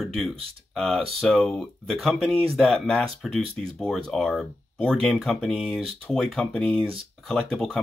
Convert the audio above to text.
Produced. So the companies that mass produce these boards are board game companies, toy companies, collectible